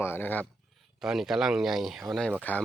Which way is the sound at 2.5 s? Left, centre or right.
Left.